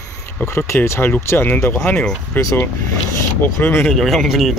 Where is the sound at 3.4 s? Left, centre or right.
Left.